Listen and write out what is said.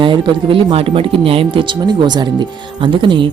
న్యాయాధిపతికి వెళ్ళి మాటిమాటికి న్యాయం తీర్చమని గోజాడింది. అందుకని.